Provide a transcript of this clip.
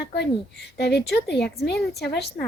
Коні та відчути, як зміниться ваш настрій.